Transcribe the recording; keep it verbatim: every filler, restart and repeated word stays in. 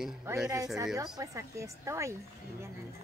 Hoy, gracias a Dios, pues aquí estoy.